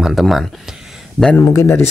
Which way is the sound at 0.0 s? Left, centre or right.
Centre.